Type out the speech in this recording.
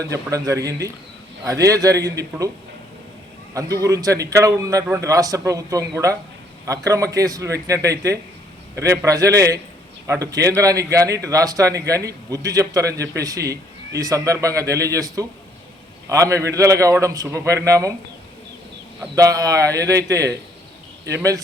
చెప్పడం జరిగింది. అదే జరిగింది ఇప్పుడు. అందుగురించి ఇక్కడ ఉన్నటువంటి రాష్ట్ర ప్రభుత్వం కూడా అక్రమ కేసులు పెట్టినట్టయితే రేపు ప్రజలే అటు కేంద్రానికి కానీ ఇటు రాష్ట్రానికి కానీ బుద్ధి చెప్తారని చెప్పేసి ఈ సందర్భంగా తెలియజేస్తూ, ఆమె విడుదల కావడం శుభపరిణామం. ఏదైతే ఎమ్మెల్సీ.